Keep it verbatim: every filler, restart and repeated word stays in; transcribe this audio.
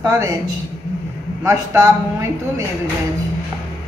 Transparente. Mas tá muito lindo, gente.